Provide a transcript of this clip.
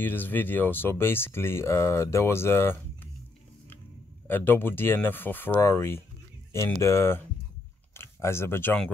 This video. So basically, there was a double DNF for Ferrari in the Azerbaijan.